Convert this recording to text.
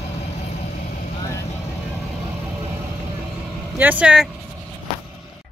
Yes, sir.